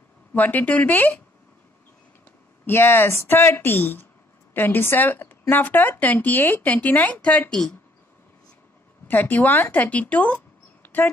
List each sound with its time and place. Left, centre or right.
0.3 s speech: left
2.6 s speech: left; by 7.7 s centre
9.0 s speech: left